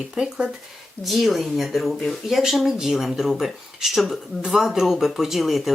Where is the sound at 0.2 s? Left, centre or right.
Centre.